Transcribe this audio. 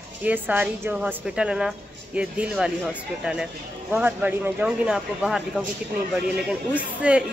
ये सारी जो हॉस्पिटल है ना, ये दिल वाली हॉस्पिटल है, बहुत बड़ी। मैं जाऊंगी ना आपको बाहर दिखाऊंगी कितनी बड़ी है, लेकिन उससे।